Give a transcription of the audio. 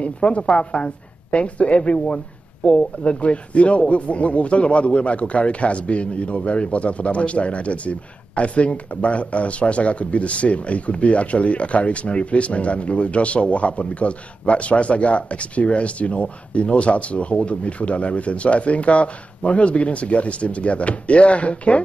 In front of our fans. Thanks to everyone for the great support. You know, we've talked about the way Michael Carrick has been, you know, very important for that Manchester United team. I think Schweinsteiger could be the same. He could be actually a Carrick's main replacement, and we just saw what happened because Schweinsteiger experienced, you know, he knows how to hold the midfield and everything. So I think Mourinho is beginning to get his team together. Yeah. Okay.